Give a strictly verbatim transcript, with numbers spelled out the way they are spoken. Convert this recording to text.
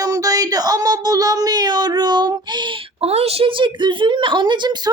Yanımdaydı ama bulamıyorum. Ayşecik üzülme anneciğim.